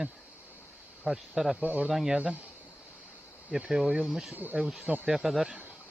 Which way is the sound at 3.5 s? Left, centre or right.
Centre.